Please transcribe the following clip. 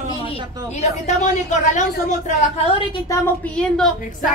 Y los que estamos en el corralón somos trabajadores que estamos pidiendo.